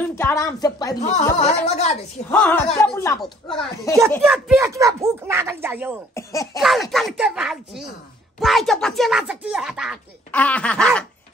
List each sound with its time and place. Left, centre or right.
0.1 s speech: centre
1.1 s speech: left
2.3 s speech: centre
4.1 s a child's voice: centre
6.1 s speech: centre
6.6 s speech: centre